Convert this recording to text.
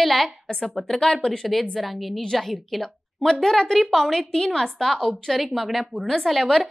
आहे असं पत्रकार परिषदेत जरांगेंनी जाहीर केलं. मध्यरात्री 2:45 वाजता औपचारिक मागण्या पूर्ण झाल्यावर.